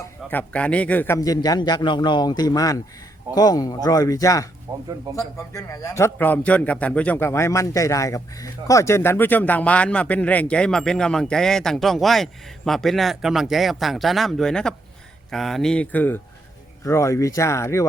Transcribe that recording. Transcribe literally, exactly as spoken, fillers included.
ครับการนี้คือคำยืนยันจากน้องๆที่ม่านก้องรอยวิชา ผมจนผมจน ผมจนไงยัน ชดพร้อมชนกับท่านผู้ชมครับให้มั่นใจได้ครับก็เชิญท่านผู้ชมทางบ้านมาเป็นแรงใจมาเป็นกำลังใจให้ทางช่องควายมาเป็นกำลังใจกับทางสนามด้วยนะครับ อ่านี่คือ รอยวิชาหรือว่า